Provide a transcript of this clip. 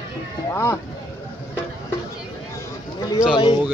हाँ। चलो।